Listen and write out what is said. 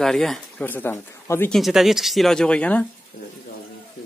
Sizlarga ko'rsatamiz. Hozir ikkinchi etajga chiqishni iloji yo'q ekan, a?